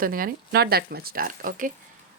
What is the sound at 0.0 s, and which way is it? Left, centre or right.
Speech, right.